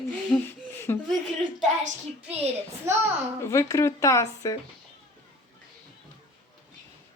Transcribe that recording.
Выкруташки перед сном. Викрутаси.